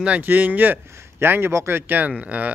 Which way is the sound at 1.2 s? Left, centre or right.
Right.